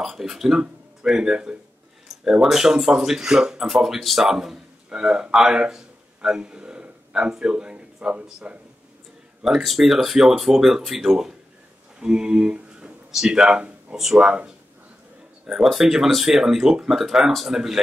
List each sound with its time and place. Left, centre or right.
0.0 s a man's voice: centre; by 8.5 s right
9.6 s speech: centre
15.6 s speech: centre